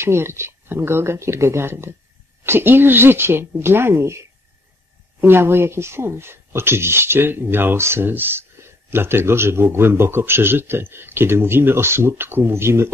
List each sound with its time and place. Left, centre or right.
0.0 s speech: right
5.2 s speech: right